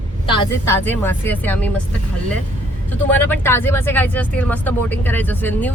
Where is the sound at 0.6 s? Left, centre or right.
Centre.